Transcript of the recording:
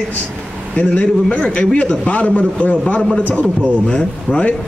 And the Native American, and we at the bottom of the totem pole, man, right?